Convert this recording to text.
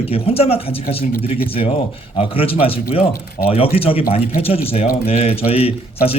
이렇게 혼자만 간직하시는 분들이 계세요. 아, 그러지 마시고요. 여기저기 많이 펼쳐주세요. 네, 저희 사실.